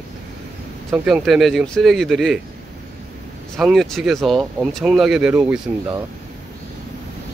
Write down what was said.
청평댐에 지금 쓰레기들이 상류 측에서 엄청나게 내려오고 있습니다.